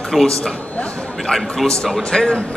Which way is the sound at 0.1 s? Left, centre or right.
Centre.